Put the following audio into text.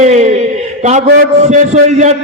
কাগজ শেষ হয়ে যাচ্ছে।